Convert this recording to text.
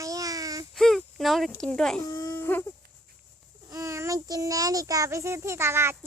อ่ะ น้องจะกินด้วย ไม่กินแล้วดีกว่าไปซื้อที่ตลาด